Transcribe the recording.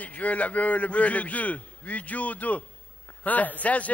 Şöyle böyle böyle bir şey. Vücudu. Vücudu. Ha. Sen.